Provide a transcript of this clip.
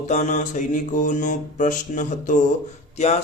પોતાના સૈનિકોનો પ્રશ્ન હતો, ત્યાં.